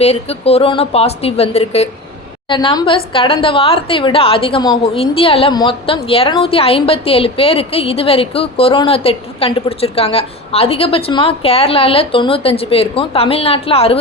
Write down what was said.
பேருக்கு corona positive வந்திருக்கு. இந்த நம்பர்ஸ் கடந்த வாரத்தை விட அதிகமாகும். இந்தியாவில் மொத்தம் 257 பேருக்கு இதுவரைக்கும் கொரோனா தொற்று கண்டுபிடிச்சிருக்காங்க. அதிகபட்சமாக கேரளாவில் 95 பேருக்கும், தமிழ்நாட்டில்.